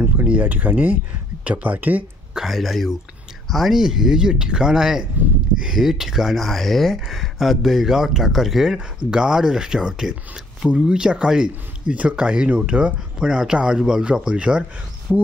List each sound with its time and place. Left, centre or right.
0.3 s speech: right
2.3 s speech: centre
8.7 s speech: centre
14.3 s speech: right
15.1 s speech: centre